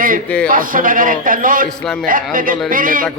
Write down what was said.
500 টাকার একটা নোট, ইসলামী আন্দোলনের নেতা।